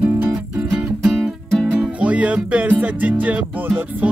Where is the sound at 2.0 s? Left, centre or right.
Right.